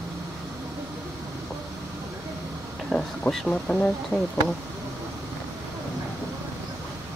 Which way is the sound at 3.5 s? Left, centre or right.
Centre.